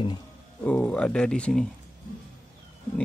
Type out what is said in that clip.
Ini. Oh, ada di sini. Ini.